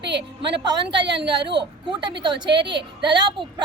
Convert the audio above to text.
మన పవన్ కళ్యాణ్ గారు కూటమితో చేరి దాదాపు